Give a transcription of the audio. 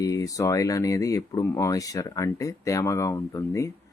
ఈ సాయిల్ అనేది ఎప్పుడు మాయిశ్చర్ అంటే తేమగా ఉంటుంది.